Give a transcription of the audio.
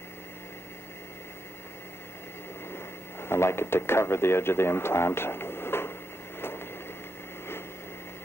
I like it to cover the edge of the implant.